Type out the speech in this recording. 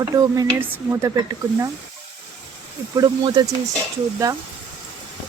2 minutes మూత పెట్టుకుందాం. ఇప్పుడు మూత తీసి చూద్దాం.